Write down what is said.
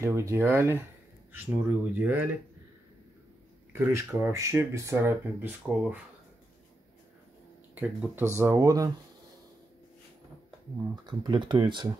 В идеале, шнуры в идеале. Крышка вообще без царапин, без сколов. Как будто с завода. Вот, комплектуется.